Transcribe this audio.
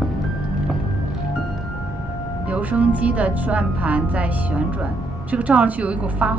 留声机的转盘在旋转，这个照上去有一股发。